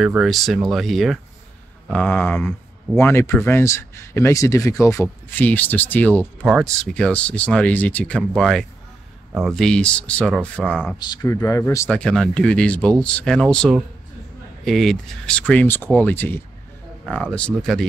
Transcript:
Very, very similar here. One, it makes it difficult for thieves to steal parts because it's not easy to come by these sort of screwdrivers that can undo these bolts, and also it screams quality. Let's look at the